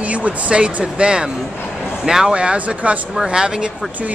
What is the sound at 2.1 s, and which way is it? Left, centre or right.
Speech, centre.